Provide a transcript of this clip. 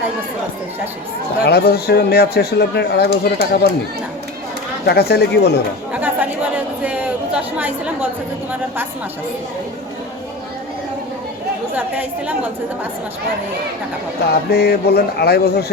2.5 বছর আছে, শেষ হয়েছে। 2.5 বছর মেয়াদ শেষ হলে আপনি 2.5 বছরে টাকা পাননি? না। টাকা চাইলে কি বলে ওরা? টাকা চালি বলে যে রোজার সময় আইছিলাম, বলছে যে তোমার আর 5 মাস আছে। রোজাতে আইছিলাম, বলছে যে 5 মাস পরে টাকা পাবো। তা আপনি বললেন 2.5 বছর।